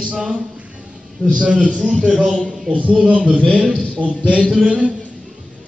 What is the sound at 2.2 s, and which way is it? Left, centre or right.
A man's voice, centre.